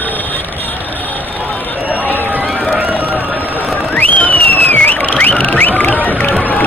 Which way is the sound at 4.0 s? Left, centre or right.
Left.